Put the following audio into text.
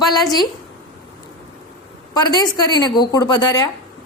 ગોપાલાજી પરદેશ કરીને ગોકુળ પધાર્યા.